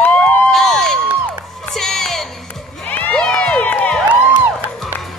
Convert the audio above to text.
9, 10.